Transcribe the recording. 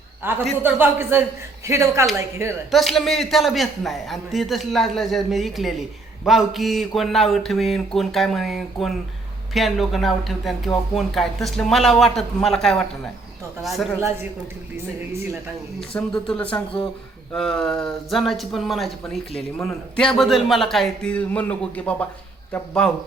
आता तू तर बावकीचं खेडव काढलाय की हे रे. तसलं मी त्याला भेट नाही आणि ती तसली लाज लाज मी ऐकलेली. भावकी कोण नाव ठेवीन, कोण काय म्हणेन, कोण फॅन लोक नाव ठेवत्यान किंवा कोण काय, तसलं मला वाटत, मला काय वाटत नाही. तो तर आधीच लाज एकूण ठेवली सगळी इशीला टांगली. समजा तुला सांगतो, जनाची पण मनाची पण ऐकलेली, म्हणून त्याबद्दल मला काय ती म्हण नको की बाबा त्या भाऊ.